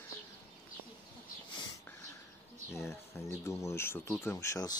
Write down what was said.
Не, они думают, что тут им сейчас.